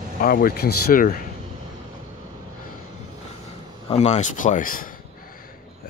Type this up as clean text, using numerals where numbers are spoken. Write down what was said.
I would consider a nice place.